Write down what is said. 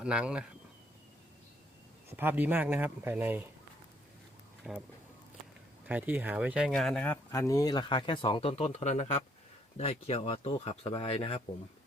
หนังนะครับ สภาพดีมากนะครับ ภายใน ครับ ใครที่หาไว้ใช้งานนะครับคันนี้ราคาแค่2ต้นๆเท่านั้นนะครับ ได้เกียร์ออโต้ขับสบายนะครับผม